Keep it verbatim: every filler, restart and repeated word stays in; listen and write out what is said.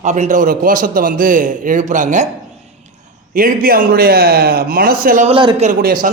அப்படின்ற ஒரு கோஷத்தை வந்து எழுப்புறாங்க. எழுப்பி அவங்களுடைய மனசளவில் இருக்கக்கூடிய.